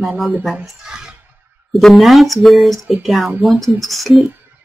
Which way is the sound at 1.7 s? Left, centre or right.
Centre.